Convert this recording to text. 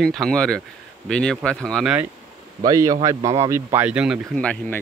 थाङो आरो बेनिफ्राय थांनानै बैयावहाय माबा माबि बायदोंनो, बेखौ नायहैनो।